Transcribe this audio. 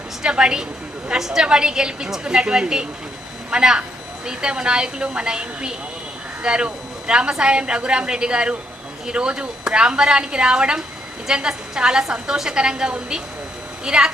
ఇష్టపడి కష్టపడి గెలిపించుకున్నటువంటి మన ప్రీతమ నాయకులు, మన ఎంపీ గారు రామసహాయం రఘురాంరెడ్డి గారు ఈరోజు రామవరానికి రావడం నిజంగా చాలా సంతోషకరంగా ఉంది. ఈ